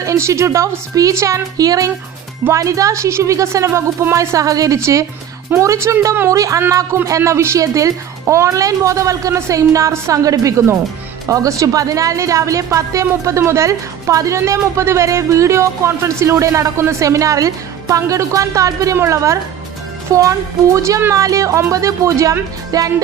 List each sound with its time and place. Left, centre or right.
0.0 s a woman's voice: right